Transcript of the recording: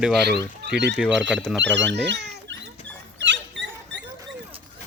వారు టీడీపీ వారు కడుతున్న ప్రభండి.